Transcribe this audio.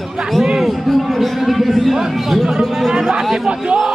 Durasi.